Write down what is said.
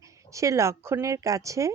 সে লক্ষণের কাছে।